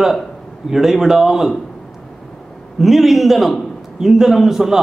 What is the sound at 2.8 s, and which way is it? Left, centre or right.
A man's voice, centre.